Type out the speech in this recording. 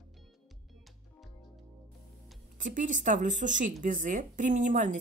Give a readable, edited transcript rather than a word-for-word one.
Теперь ставлю сушить безе при минимальной